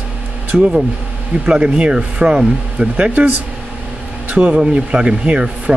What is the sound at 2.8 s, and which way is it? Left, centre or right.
Speech, right.